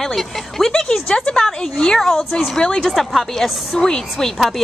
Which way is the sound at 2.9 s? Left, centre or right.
Centre.